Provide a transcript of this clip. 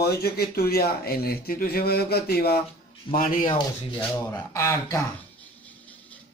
Dicho que estudia en la institución educativa María Auxiliadora, acá.